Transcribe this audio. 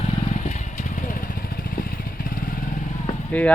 Iya.